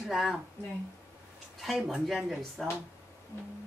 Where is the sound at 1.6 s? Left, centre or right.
Centre.